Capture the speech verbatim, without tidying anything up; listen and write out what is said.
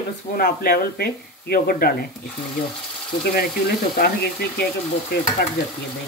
Spoon आप level पे yogurt डालें इसमें, जो क्योंकि मैंने चूल्हे से उतार के इसलिए किया कि वो फिर फट जाती है दही।